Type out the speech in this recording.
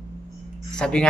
Sabi nga